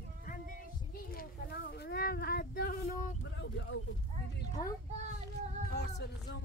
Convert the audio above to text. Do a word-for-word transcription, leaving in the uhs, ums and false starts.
عندنا شدينة سلام ودانو. برو بیا او او. کارت.